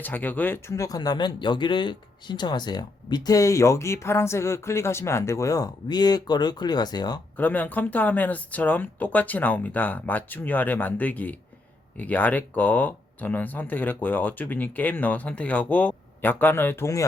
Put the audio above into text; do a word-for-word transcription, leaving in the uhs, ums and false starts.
자격을 충족한다면 여기를 신청하세요. 밑에 여기 파란색을 클릭하시면 안 되고요. 위에 거를 클릭하세요. 그러면 컴퓨터 화면에서처럼 똑같이 나옵니다. 맞춤 유아를 만들기, 여기 아래 거 저는 선택을 했고요. 어쭈비니 게임러 선택하고 약관을 동의.